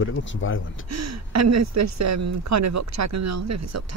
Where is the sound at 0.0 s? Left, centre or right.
Left.